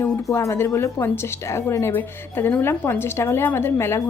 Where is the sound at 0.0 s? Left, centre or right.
Left.